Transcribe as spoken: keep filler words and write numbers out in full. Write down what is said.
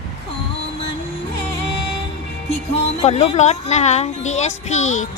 กดรูปรถนะคะ D S P.